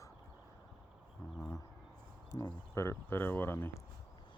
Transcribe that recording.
Ага. Ну, переораний.